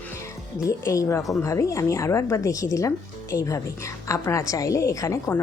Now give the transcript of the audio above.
দিয়ে এই রকমভাবেই আমি আরও একবার দেখিয়ে দিলাম এইভাবেই। আপনারা চাইলে এখানে কোনো